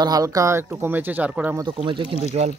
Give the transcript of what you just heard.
হালকা একটু কমেছে, 4 কড়ার মতো কমেছে, কিন্তু জল।